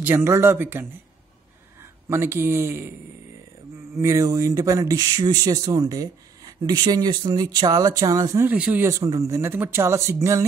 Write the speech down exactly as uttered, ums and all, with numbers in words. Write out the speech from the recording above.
General topic అండి. మనకి మీరు ఇంటిపైన డిష్ యూజ్ చేస్తూ ఉంటే డిష్ ఏం చేస్తుంది, చాలా ఛానల్స్ని రిసీవ్ చేసుకుంటుంది, నథింగ్ బట్ చాలా సిగ్నల్ని.